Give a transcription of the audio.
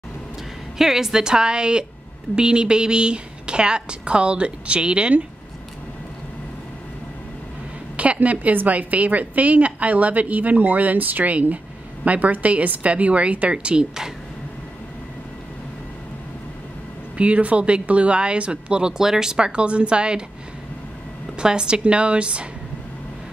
Here is the Thai Beanie Baby cat called Jaden. Catnip is my favorite thing. I love it even more than string. My birthday is February 13th. Beautiful big blue eyes with little glitter sparkles inside. Plastic nose.